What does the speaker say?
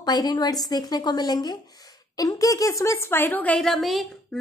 Pyrenoids देखने को मिलेंगे। इनके केस में स्पाइरोगाइरा में